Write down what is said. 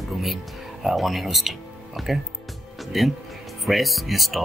Domain on your hosting. Okay, then press install.